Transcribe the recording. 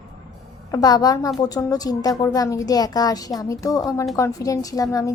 বাবা আর মা প্রচণ্ড চিন্তা করবে আমি যদি একা আসি। আমি তো মানে কনফিডেন্ট ছিলাম না আমি।